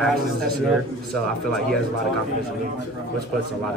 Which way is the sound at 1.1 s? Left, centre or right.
Centre.